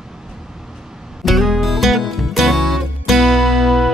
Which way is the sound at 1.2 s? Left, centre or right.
Centre.